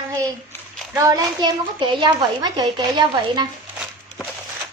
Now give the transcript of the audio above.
Hiền. Rồi lên cho em luôn có kệ gia vị mấy chị, kệ gia vị nè.